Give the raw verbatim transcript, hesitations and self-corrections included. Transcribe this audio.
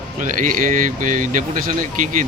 মানে এই এই ডেপুটেশনে কী কী?